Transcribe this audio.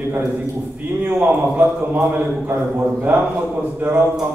Fiecare zi cu fi-miu, am aflat că mamele cu care vorbeam mă considerau cam